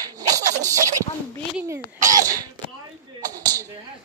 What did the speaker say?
There's nothing sacred. I'm beating his head.